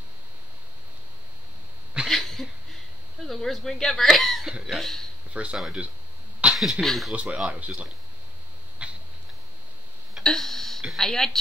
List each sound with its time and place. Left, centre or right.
2.0 s cough: centre
3.3 s speech: centre
5.3 s speech: right
6.4 s a sound: right
6.8 s speech: centre
7.1 s speech: centre
7.5 s speech: right
8.8 s cat: right
10.2 s a sound: centre
11.0 s speech: centre